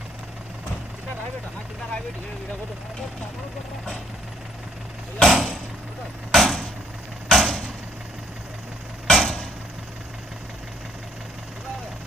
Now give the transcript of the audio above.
కింద రాయబెట్టనా? కింద రాయబెట్టి. ఈడ కొట్టు.